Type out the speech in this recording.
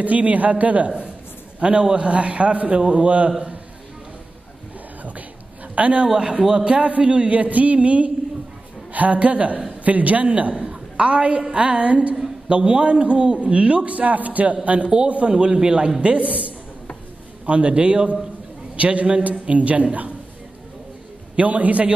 اليتيم هكذا أنا وكافل اليتيم هكذا في الجنة. I and the one who looks after an orphan will be like this on the day of judgment in Jannah. He said,